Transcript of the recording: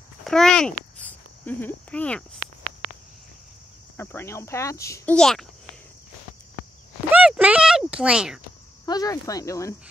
Perennials. Plants. Our perennial patch? Yeah. That's my eggplant. How's your eggplant doing?